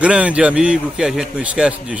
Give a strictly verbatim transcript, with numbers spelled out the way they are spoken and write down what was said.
Grande amigo que a gente não esquece de